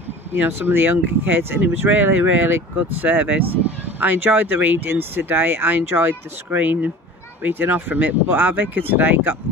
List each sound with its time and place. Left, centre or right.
0.3 s speech: right